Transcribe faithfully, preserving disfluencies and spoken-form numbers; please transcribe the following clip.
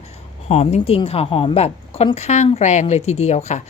หอมจริงๆค่ะ หอมแบบค่อนข้างแรงเลยทีเดียวค่ะ